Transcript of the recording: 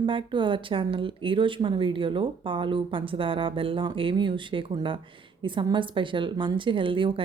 Back to our channel. ఈరోజు మన వీడియోలో పాలు, పంచదార, బెల్లం ఏమీ యూజ్ చేయకుండా ఈ సమ్మర్ స్పెషల్ మంచి హెల్దీ ఒక